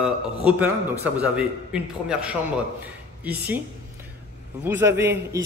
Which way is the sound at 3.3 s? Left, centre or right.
Centre.